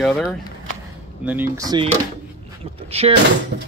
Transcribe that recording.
Other, and then you can see with the chair.